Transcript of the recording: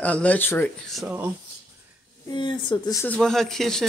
Electric. So yeah, so this is what her kitchen.